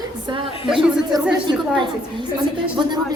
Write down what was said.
За те, що вони Мені за це теж роблять не контент. платять. Мені за це теж не Вони роблять.